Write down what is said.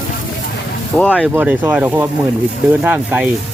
โอ้ยบ่ได้ซอยดอกเพราะว่าหมื่นสิเดินทางไกล